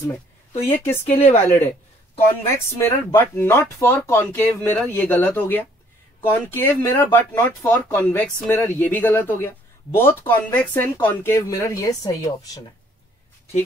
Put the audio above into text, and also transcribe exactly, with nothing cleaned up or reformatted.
में। तो ये किसके लिए वैलिड है? Convex mirror but not for concave mirror, ये गलत हो गया। Concave mirror but not for convex mirror, ये भी गलत हो गया। Both convex and concave mirror, ये सही ऑप्शन है। ठीक।